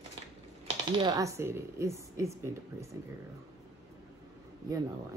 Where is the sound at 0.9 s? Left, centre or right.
Centre.